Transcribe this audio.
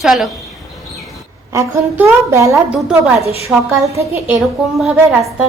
চলো। এখন তো বেলা 2টো বাজে, সকাল থেকে এরকমভাবে রাস্তার।